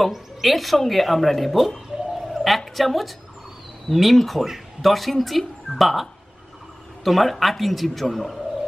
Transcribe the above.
এবং এর সঙ্গে আমরা নেব 1 চামচ নিমখোল 10 ইঞ্চি বা তোমার 8 ইঞ্চির জন্য।